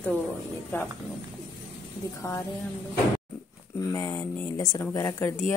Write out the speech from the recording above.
तो ये फिर आप लोग दिखा रहे हैं हम लोग। मैंने लहसुन वगैरह कर दिया।